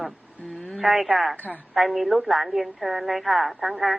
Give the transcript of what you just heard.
ใช่ค่ะ ค่ะ ใครมีลูกหลานเรียนเชิญเลยค่ะ ทั้งอา